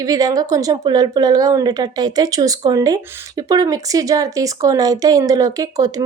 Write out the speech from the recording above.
ఈ విధంగా కొంచెం పుల్లలు పుల్లలుగా ఉండేటట్టు అయితే చూసుకోండి. ఇప్పుడు మిక్సీ జార్ తీసుకొని అయితే ఇందులోకి కొత్తిమీర.